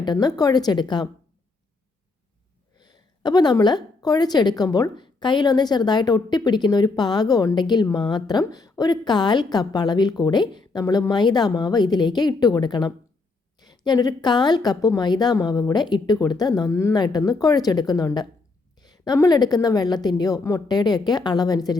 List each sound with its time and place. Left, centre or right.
0.0 s a woman's voice: left
2.7 s a woman's voice: left
5.0 s a woman's voice: left
11.1 s a woman's voice: left